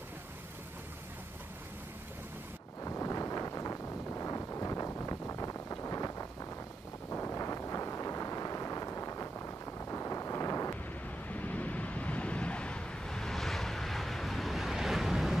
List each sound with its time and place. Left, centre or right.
2.8 s a sound: left
7.1 s wind noise: left
11.2 s vehicle: centre